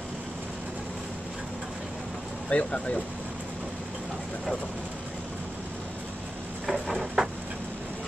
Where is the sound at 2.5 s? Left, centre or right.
Left.